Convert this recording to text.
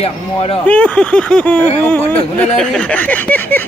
Semua dah. Rokok dah guna lari.